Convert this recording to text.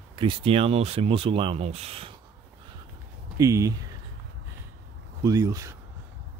Cristianos y musulmanos y judíos.